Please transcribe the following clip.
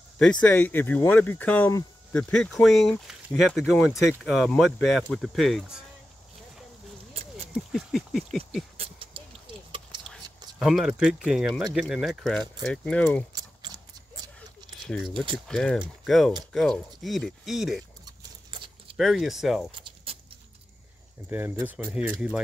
They say if you want to become the pig queen, you have to go and take a mud bath with the pigs. I'm not a pig king. I'm not getting in that crap. Heck no. Shoot, look at them. Go, go. Eat it, eat it. Bury yourself. And then this one here, he likes.